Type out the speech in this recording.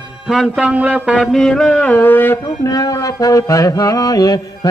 ท่านฟังแล้วก็นี้แล้ว ทุกแนวละโพยไปหาย